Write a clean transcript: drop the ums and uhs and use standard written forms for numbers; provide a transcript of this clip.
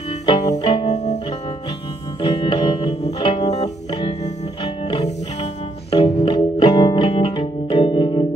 (no speech)